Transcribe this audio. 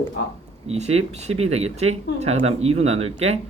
아. 20, 10이 되겠지? 자, 그 다음 2로 나눌게.